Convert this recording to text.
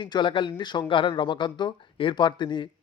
চলাকালীন সংজ্ঞা হারান রমাকান্ত। এরপর তিনি